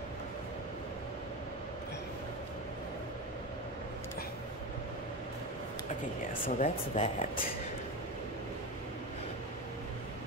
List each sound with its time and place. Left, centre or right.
6.4 s speech: left